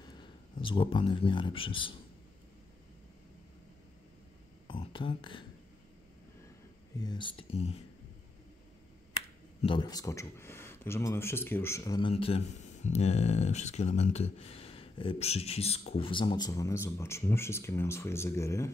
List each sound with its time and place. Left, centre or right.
0.0 s speech: left
4.6 s speech: left
7.0 s speech: centre
9.6 s speech: left